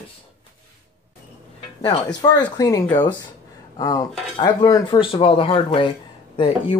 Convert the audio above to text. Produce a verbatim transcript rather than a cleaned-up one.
Now, as far as cleaning goes, um, I've learned first of all the hard way that you